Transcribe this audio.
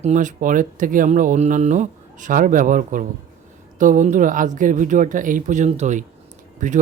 মাস পরের থেকে আমরা অন্যান্য সার ব্যবহার করব। তো বন্ধুরা, আজকের ভিডিওটা এই পর্যন্তই। ভিডিও।